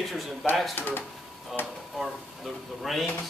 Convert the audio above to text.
Features in Baxter are the rings.